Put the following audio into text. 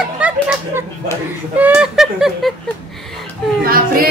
बापरे.